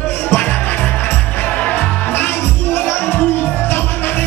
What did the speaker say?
I soul and greed.